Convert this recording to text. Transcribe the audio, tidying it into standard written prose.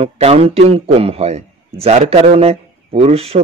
Counting কম হয়, যার কারণে পুরুষ।